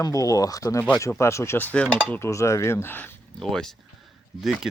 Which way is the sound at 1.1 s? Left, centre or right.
Left.